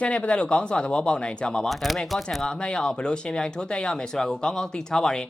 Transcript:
ချက်နဲ့ပတ်သက်လို့ကောင်းစွာသဘောပေါက်နိုင်ကြမှာပါ။ဒါပေမဲ့ကော့ချန်ကအမှတ်ရအောင်ဘယ်လိုယှဉ်ပြိုင်ထိုးသတ်ရမယ်ဆိုတာကိုကောင်းကောင်းသိထားပါတယ်။